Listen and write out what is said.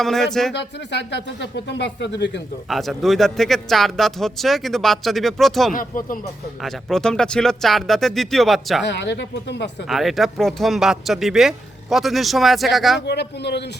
কেমন হয়েছে? দুই দাঁত ছিল, চার দাঁত হচ্ছে, প্রথম বাচ্চা দিবে কিন্তু। আচ্ছা, দুই দাঁত থেকে চার দাঁত হচ্ছে, কিন্তু বাচ্চা দিবে প্রথম। হ্যাঁ, প্রথম বাচ্চা দিবে। আচ্ছা, প্রথমটা ছিল চার দাঁতে দ্বিতীয় বাচ্চা। হ্যাঁ, আর এটা প্রথম বাচ্চা দিবে। আর এটা প্রথম বাচ্চা দিবে। কতদিন সময় আছে কাকা? এখনো গোড়া 15 দিন।